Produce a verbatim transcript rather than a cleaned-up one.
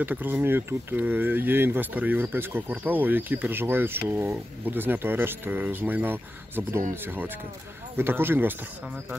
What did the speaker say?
Я так розумію, тут е, є інвестори європейського кварталу, які переживають, що буде знято арешт е, з майна забудовниці Галицької. Ви також інвестор? Саме так.